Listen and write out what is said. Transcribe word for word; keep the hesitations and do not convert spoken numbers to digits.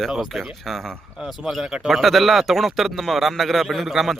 Okay, ಹಾಂ ಹಾಂ. ಸುಮಾರು ಜನ ಕಟ್ಟೋ. ಬಟ್ ಅದೆಲ್ಲ ತಗೊಂಡೋಗ್ತಾರದ್ ನಮ್ಮ ರಾಮನಗರ, ಬೆಂಗಳೂರು ಗ್ರಾಮಾಂತರ.